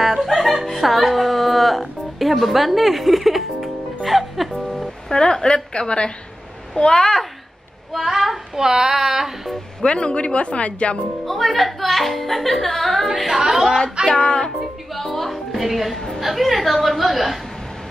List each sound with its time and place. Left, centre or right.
0.0 s music: centre
5.1 s a woman's voice: left
7.9 s child singing: centre
8.5 s speech: centre
9.8 s speech: left
11.2 s speech: centre
13.3 s speech: centre
14.0 s music: right
15.1 s music: centre
16.2 s speech: centre